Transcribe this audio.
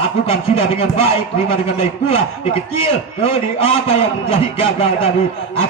Lakukan sudah dengan baik, terima dengan baik pula di kecil. Oh, di apa yang terjadi, gagal tadi.